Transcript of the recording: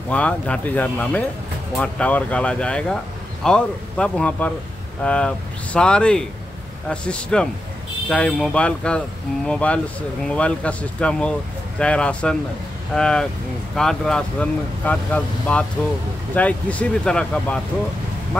वहाँ झांटी झरना में वहाँ टावर गाड़ा जाएगा और तब वहाँ पर सारे सिस्टम, चाहे मोबाइल का सिस्टम हो, चाहे राशन कार्ड का बात हो, चाहे किसी भी तरह का बात हो।